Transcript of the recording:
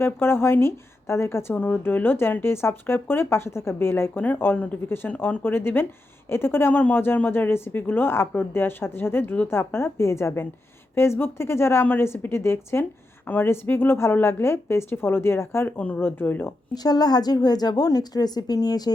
করা হয়নি তাদের কাছে অনুরোধ রইল, চ্যানেলটি সাবস্ক্রাইব করে পাশে থাকা বেল আইকনের all notification on করে দিবেন। এতে করে আমার মজার মজার রেসিপিগুলো আপলোড দেওয়ার সাথে সাথে দ্রুততা আপনারা পেয়ে যাবেন। ফেসবুক থেকে যারা আমার রেসিপিটি দেখছেন, আমার রেসিপিগুলো ভালো লাগলে পেজটি ফলো দিয়ে রাখার অনুরোধ রইল। ইনশাল্লাহ হাজির হয়ে যাব নেক্সট রেসিপি নিয়ে। সেই।